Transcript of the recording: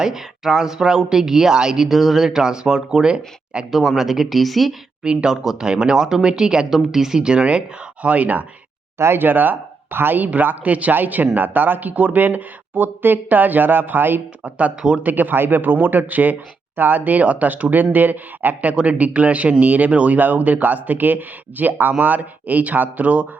Transfer আউটে গিয়ে ID ধরে ধরে ট্রান্সফার আউট করে একদম আপনাদেরকে TC print out করতে হয়, মানে অটোমেটিক একদম টিসি জেনারেট হয় না। তাই যারা 5 রাখতে চাইছেন না তারা কি করবেন, প্রত্যেকটা যারা 5 অর্থাৎ 4 থেকে 5-এ প্রমোট হচ্ছে তাদের অর্থাৎ স্টুডেন্টদের একটা করে ডিক্লারেশন নিয়ে নেবেন অভিভাবকদের কাছ থেকে যে আমার এই ছাত্র।